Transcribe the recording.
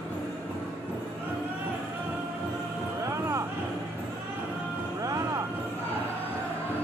Brianna! Brianna!